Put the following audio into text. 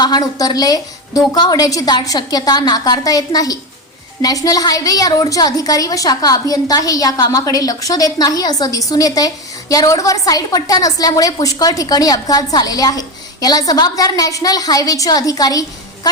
वाहन उतरले धोका होण्याची दाट शक्यता नाकारता येत नाही. नॅशनल हायवे या रोडचे अधिकारी व शाखा अभियंता हे या कामाकडे लक्ष देत नाही असं दिसून येत आहे. या रोडवर साईड पट्टा नसल्यामुळे पुष्कळ ठिकाणी अपघात झालेले आहेत. याला जबाबदार नॅशनल हायवेचे अधिकारी.